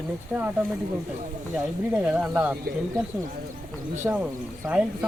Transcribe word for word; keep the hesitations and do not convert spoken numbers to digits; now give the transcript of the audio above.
Next time ఆటోమేటిక్గా ఉంటుంది. ఇది హైబ్రిడే కదా, అలా కెమికల్స్ విషం సాయిల్కి.